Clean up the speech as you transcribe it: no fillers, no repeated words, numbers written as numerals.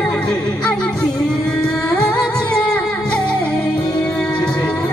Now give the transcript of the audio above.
爱拼才会赢。谢谢。